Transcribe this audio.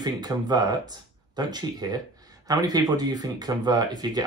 Think convert? Don't cheat here. How many people do you think convert if you get